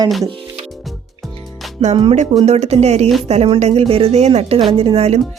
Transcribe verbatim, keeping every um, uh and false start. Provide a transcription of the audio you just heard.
നമ്മുടെ പൂന്തോട്ടത്തിന്റെ അരികിൽ സ്ഥലമുണ്ടെങ്കിൽ വെറുതെ നട്ട് കളഞ്ഞിരുന്നാലും.